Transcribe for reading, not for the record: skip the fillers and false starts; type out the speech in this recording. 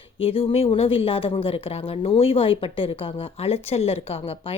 எதுவுமே உணவு இல்லாதவங்க இருக்கிறாங்க, நோய்வாய்ப்பட்டு இருக்காங்க, அலைச்சல்ல இருக்காங்க.